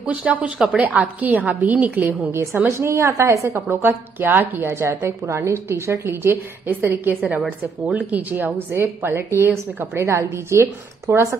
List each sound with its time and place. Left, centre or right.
0.0 s speech: centre
0.6 s speech: centre
0.8 s a woman's voice: centre